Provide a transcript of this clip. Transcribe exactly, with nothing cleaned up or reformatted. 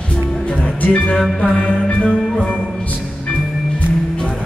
And I did not buy no rose. But